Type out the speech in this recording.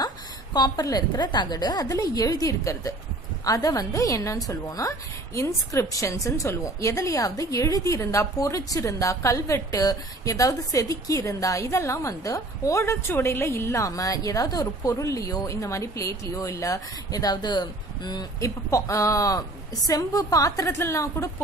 காப்பர்ல இருக்கிற தகடு, அதுல எழுதி இருக்கிறது, அதை வந்து என்னன்னு சொல்லுவோம்னா இன்ஸ்கிரிப்ஷன்ஸ் சொல்லுவோம். எதுலயாவது எழுதி இருந்தா, பொறிச்சிருந்தா, கல்வெட்டு ஏதாவது செதுக்கி இருந்தா, இதெல்லாம் வந்து ஓலைச்சுவடியில இல்லாம ஏதாவது ஒரு பொருள்லயோ இந்த மாதிரி பிளேட்லயோ இல்ல ஏதாவது இப்ப செம்பு பாத்திரத்துலலாம் கூட.